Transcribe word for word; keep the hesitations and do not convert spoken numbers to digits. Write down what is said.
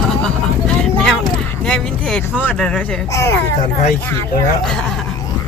แนวแนววินเทจโพดเลยเนาะเช ขีดทานไฟขีดแล้วนะ.